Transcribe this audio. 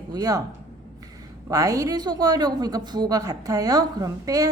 고요. Y를 소거하려고 보니까 부호가 같아요. 그럼 빼야.